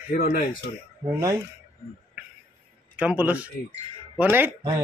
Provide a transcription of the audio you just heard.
09, sorry. 09? Kam pulos? 18. 18?